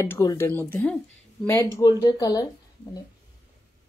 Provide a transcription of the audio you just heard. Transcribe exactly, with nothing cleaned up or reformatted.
গোল্ডের মধ্যে, হ্যাঁ, ম্যাট গোল্ডের কালার, মানে।